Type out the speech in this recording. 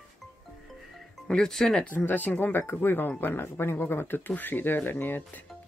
Mul juhtus õnnetus, ma tahtsin kombeka kuivama panna, aga panin kogemata duši tööle, nii et.